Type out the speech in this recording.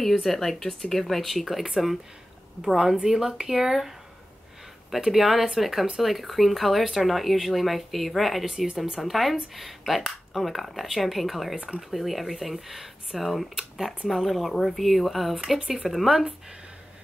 Use it like just to give my cheek like some bronzy look here. But to be honest, when it comes to like cream colors, they're not usually my favorite. I just use them sometimes. But oh my god, that champagne color is completely everything. So that's my little review of Ipsy for the month.